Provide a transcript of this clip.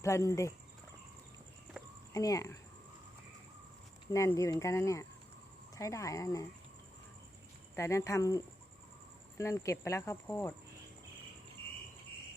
เพลินดิ อันเนี้ย แน่นดีเหมือนกันนะเนี่ย ใช้ได้นะเนี่ย แต่นั่นทำ นั่นเก็บไปแล้วข้าวโพด